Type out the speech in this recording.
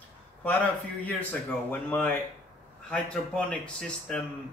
Quite a few years ago, when my hydroponic system